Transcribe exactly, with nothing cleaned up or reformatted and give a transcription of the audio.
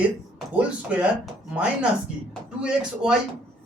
Whole square minus কি two x Y.